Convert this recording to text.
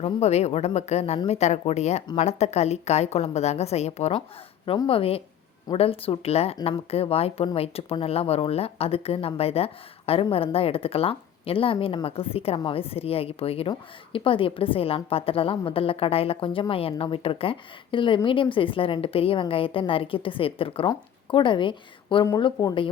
ரொம்பவே உடம்புக்கு நன்மை தரக்கூடிய மணத்தக்காளி காய் குழம்பு தாங்க செய்ய போகிறோம். ரொம்பவே உடல் சூட்டில் நமக்கு வாய்ப்புண் வயிற்றுப்புண்ணெல்லாம் வரும்ல, அதுக்கு நம்ம இதை அருமருந்தாக எடுத்துக்கலாம். எல்லாமே நமக்கு சீக்கிரமாகவே சரியாகி போய்விடும். இப்போ அது எப்படி செய்யலான்னு பார்த்துடலாம். முதல்ல கடாயில் கொஞ்சமாக எண்ணெய் விட்டுருக்கேன். இதில் மீடியம் சைஸில் 2 பெரிய வெங்காயத்தை நறுக்கிட்டு சேர்த்துருக்குறோம். கூடவே ஒரு முழு பூண்டையும்